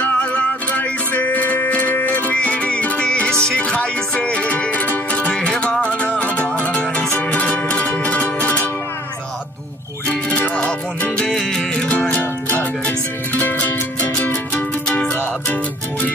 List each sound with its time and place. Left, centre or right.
0.0 s music: left
5.3 s music: centre
10.5 s music: left
11.2 s music: centre
12.2 s music: left
14.9 s music: left